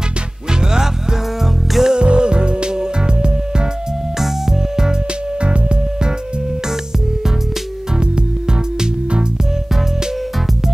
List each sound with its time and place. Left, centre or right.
0.5 s music: right
1.4 s music: centre
2.0 s music: right
4.2 s music: centre
8.0 s music: right